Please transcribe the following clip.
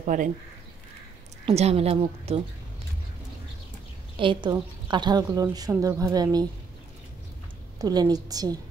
পারেন, ঝামেলা মুক্ত। এই তো কাঁঠালগুলো সুন্দরভাবে আমি তুলে নিচ্ছি।